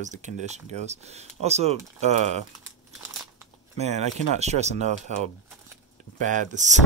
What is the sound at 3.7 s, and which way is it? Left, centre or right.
Speech, centre.